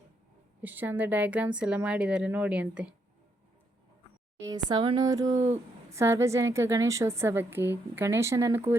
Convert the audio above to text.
ಎಷ್ಟು ಚಂದ ಡಯಾಗ್ರಾಮ್ಸ್ ಎಲ್ಲ ಮಾಡಿದ್ದಾರೆ ನೋಡಿ ಅಂತೆ. ಈ ಸವಣೂರು ಸಾರ್ವಜನಿಕ ಗಣೇಶೋತ್ಸವಕ್ಕೆ ಗಣೇಶನನ್ನು.